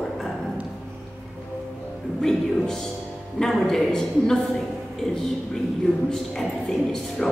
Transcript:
Reuse. Nowadays, nothing is reused, everything is thrown.